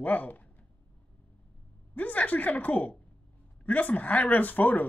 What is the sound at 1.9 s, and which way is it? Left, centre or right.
Speech, left.